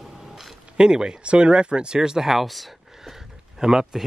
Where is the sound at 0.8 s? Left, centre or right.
Right.